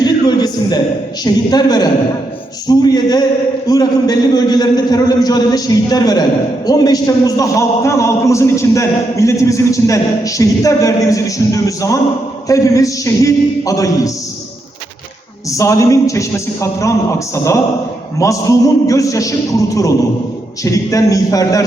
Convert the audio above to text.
Kilit bölgesinde şehitler veren, Suriye'de, Irak'ın belli bölgelerinde terörle mücadelede şehitler veren, 15 Temmuz'da halktan, halkımızın içinden, milletimizin içinden şehitler verdiğimizi düşündüğümüz zaman hepimiz şehit adayıyız. Zalimin çeşmesi katran aksa da mazlumun gözyaşı kurutur onu. Çelikten miğferler.